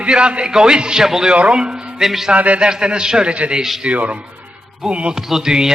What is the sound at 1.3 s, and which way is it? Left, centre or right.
Speech, right.